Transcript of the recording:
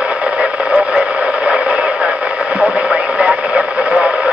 Zipped open my knees. I'm holding my back against the wall.